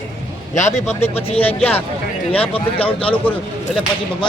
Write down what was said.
ત્યાં બી પબ્લિક પછી અહીંયા ગયા, ત્યાં પબ્લિક જવાનું ચાલુ કર્યું એટલે પછી ભગવાન.